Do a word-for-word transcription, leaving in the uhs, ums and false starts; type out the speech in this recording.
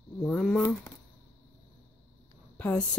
Lima. Pass.